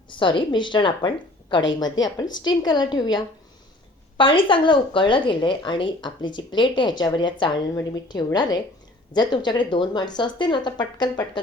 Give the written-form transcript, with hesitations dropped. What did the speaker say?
Sorry, मिश्रण आपण कढईमध्ये आपण स्टीम करायला ठेवूया. पाणी चांगलं उकळलं गेलं आहे आणि आपली जी प्लेट आहे ह्याच्यावर या चाळणीमध्ये मी ठेवणार आहे. जर तुमच्याकडे दोन माणसं असतील ना, तर पटकन पटकन.